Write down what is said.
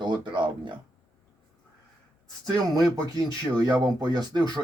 Травня. З цим ми покінчили. Я вам пояснив, що.